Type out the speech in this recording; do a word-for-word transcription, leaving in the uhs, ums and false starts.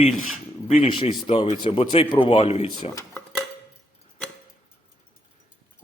Більш, більший ставиться, бо цей провалюється.